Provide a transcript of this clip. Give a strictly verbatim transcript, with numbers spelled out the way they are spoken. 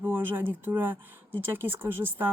Było, że niektóre dzieciaki skorzystały.